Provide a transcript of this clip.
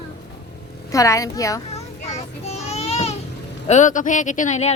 เท่าไรน้ำเขียว เออกาแฟก็จะหน่อยแล้ว